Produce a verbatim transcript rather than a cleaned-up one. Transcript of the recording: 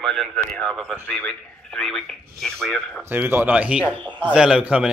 Millions and you have of a three week three week heat wave. So we've got like heat Zello coming.